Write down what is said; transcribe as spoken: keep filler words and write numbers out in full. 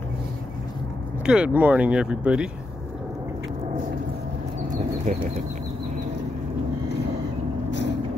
Good morning, everybody.